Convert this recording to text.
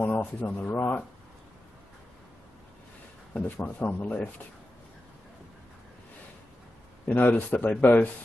On off is on the right, and this one is on the left. You notice that they both